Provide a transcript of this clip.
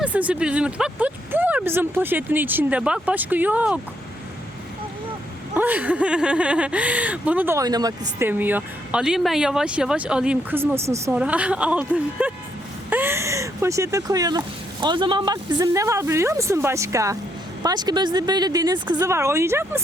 Mısın sürpriz yumurta? Bak bu var bizim poşetin içinde. Bak başka yok. Bunu da oynamak istemiyor. Alayım ben yavaş yavaş alayım, kızmasın sonra. Aldım. Poşete koyalım. O zaman bak bizim ne var biliyor musun başka? Başka böyle deniz kızı var. Oynayacak mısın?